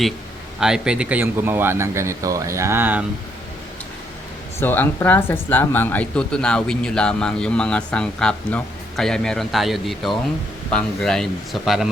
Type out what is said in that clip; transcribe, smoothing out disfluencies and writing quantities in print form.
Ay pwede kayong gumawa ng ganito. Ayan. So, ang process lamang ay tutunawin nyo lamang yung mga sangkap, no? Kaya meron tayo ditong pang-grind. So, para